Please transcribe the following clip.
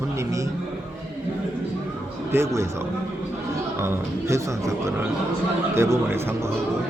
손님이 대구에서 패소한 사건을 대법원에 상고하고.